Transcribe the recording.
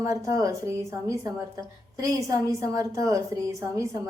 Samarth, Shri Swami Samarth, Shri Swami Samarth, Shri Swami Samarth.